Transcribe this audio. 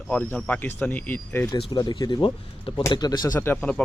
Original Pakistani এই ড্রেসগুলো দেখিয়ে দিব। তো প্রত্যেকটা ড্রেসের সাথে আপনারা।